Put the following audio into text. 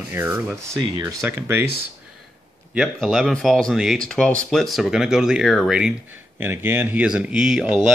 Error. Let's see here. Second base. Yep, 11 falls in the 8 to 12 split, so we're going to go to the error rating. And again, he is an E11.